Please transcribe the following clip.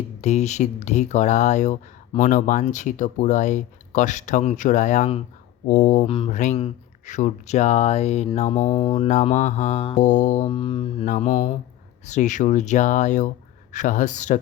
সিদ্ধি সিদ্ধিকরায় মনোবাঞ্ছিতপুরয়ে কষ্ঠং চূড়ায়াং ওম হ্রিং সূর্যায় নমো নমঃ। ওম নমো শ্রীসূর্যায় সহস্র।